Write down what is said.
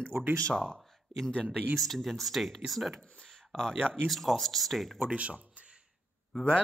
Odisha, the East Indian state, isn't it? Yeah, East Coast state, Odisha. Well.